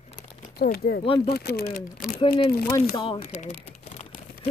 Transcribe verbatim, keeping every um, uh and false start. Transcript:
That's what I did. One buckaroon. I'm putting in one dollar here.